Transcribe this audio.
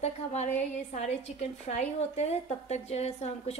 तक हमारे ये सारे चिकन फ्राई होते हैं तब तक जो है सो हम कुछ।